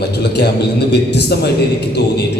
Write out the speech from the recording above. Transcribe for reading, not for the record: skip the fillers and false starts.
മറ്റുള്ള ക്യാമ്പിൽ നിന്ന് വ്യത്യസ്തമായിട്ട് എനിക്ക് തോന്നിയിട്ടുള്ള.